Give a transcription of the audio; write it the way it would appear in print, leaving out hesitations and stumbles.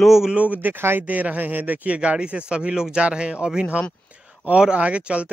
लोग दिखाई दे रहे हैं। देखिए गाड़ी से सभी लोग जा रहे हैं। अभी हम और आगे चलते।